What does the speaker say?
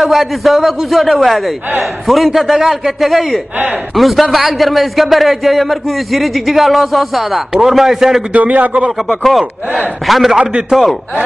Addis Ababa ku soo dhowaaday furinta dagaalka tegaye, Mustafa Cagjar ma iska bareejeeye markuu is yidhi Jigjigaa loo soo socdaa? Warwar ma haysaana guddoomiyaha gobolka Bakool Maxamed Cabdi Tool.